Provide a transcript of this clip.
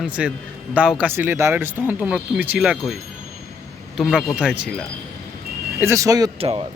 ভাঙছে, দাও কাছিলে দাঁড়ায়, তখন তুমি ছিলা কই? তোমরা কোথায় ছিলা? এই যে সৈয়দ টাওয়ার।